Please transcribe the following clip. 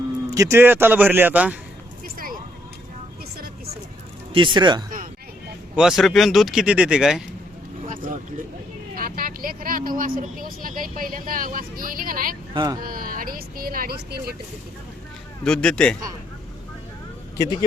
किती वेळ त्याला भरली आता? तिसरा येत. तिसरं, तिसरं. तिसरं. हा. वासरू पिऊन दूध किती देते काय? वासरू आता आटले खरं. आता वासरू पिऊस ना गाई पहिल्यांदा वास गेली का नाही? हा. 2.5-3, 2.5-3 लिटर देते. दूध देते. हा. किती?